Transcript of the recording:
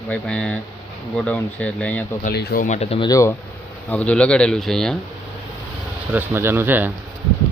ભાઈ પાસે ગોડાઉન છે, એટલે અહીંયા તો ખાલી શો માટે તમે જુઓ, આ બધું લગાડેલું છે અહીંયા, સરસ મજાનું છે.